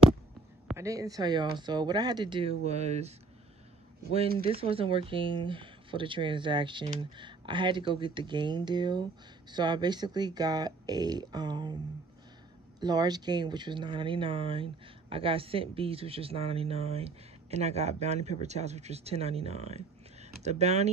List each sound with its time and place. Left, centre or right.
0.7 s speech: centre
4.4 s speech: centre
12.8 s speech: centre